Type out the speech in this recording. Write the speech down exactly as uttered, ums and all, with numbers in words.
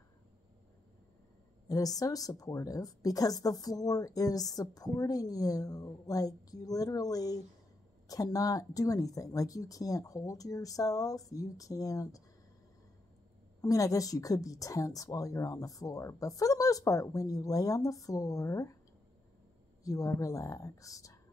It is so supportive because the floor is supporting you. Like, you literally cannot do anything. Like, you can't hold yourself. You can't, I mean, I guess you could be tense while you're on the floor, but for the most part, when you lay on the floor, you are relaxed.